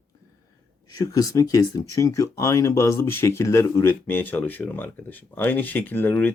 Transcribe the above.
Şu kısmı kestim. Çünkü aynı bazlı bir şekiller üretmeye çalışıyorum arkadaşım. Aynı şekiller.